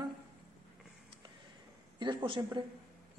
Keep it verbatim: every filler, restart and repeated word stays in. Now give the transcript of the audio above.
E despois sempre.